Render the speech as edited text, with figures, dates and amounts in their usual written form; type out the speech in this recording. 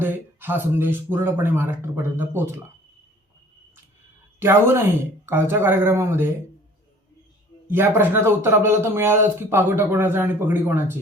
हा संदेश पूर्णपणे महाराष्ट्रापर्यंत पोहोचला. त्याहूनही कालच्या कार्यक्रमामध्ये या प्रश्नाचं उत्तर आपल्याला तर मिळालंच की पागोटा कोणाचा आणि पगडी कोणाची.